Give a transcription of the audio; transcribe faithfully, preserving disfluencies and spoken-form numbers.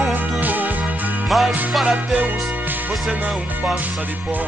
Mas para Deus você não passa de pó.